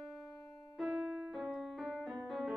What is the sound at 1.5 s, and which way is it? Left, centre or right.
Music, centre.